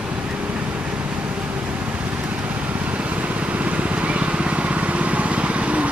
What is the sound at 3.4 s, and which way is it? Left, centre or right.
Vehicle, right.